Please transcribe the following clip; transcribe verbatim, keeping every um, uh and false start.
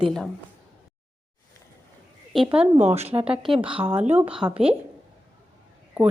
দিলাম। এবার মশলাটাকে ভালোভাবে।